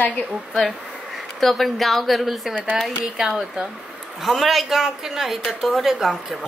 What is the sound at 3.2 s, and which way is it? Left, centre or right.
Speech, centre.